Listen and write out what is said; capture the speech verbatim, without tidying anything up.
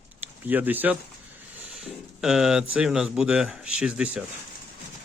п'ятдесят. Е, Цей у нас буде шістдесят.